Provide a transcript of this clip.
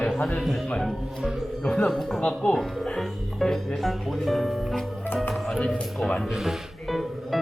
하늘 말고 여기다 묶어갖고 내 본인 완전히 묶어 완전히.